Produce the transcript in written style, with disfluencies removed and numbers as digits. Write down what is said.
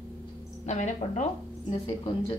நம்ம என்ன பண்ணுறோம், இந்த சைடு கொஞ்சம்.